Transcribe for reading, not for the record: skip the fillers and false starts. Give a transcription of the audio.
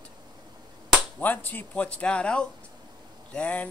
Once he puts that out, then